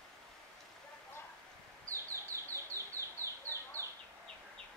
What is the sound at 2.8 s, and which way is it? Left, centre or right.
Chicken, right.